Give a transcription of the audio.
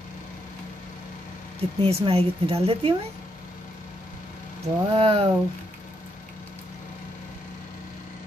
जितनी इसमें आएगी उतनी डाल देती हूँ मैं। वाह।